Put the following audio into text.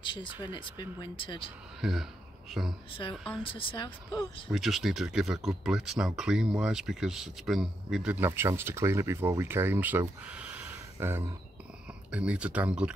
When it's been wintered. Yeah, so on to Southport. We just need to give a good blitz now, clean wise, because it's been, we didn't have a chance to clean it before we came, so it needs a damn good